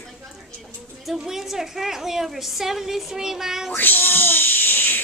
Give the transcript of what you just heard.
The winds are currently over 73 miles per hour.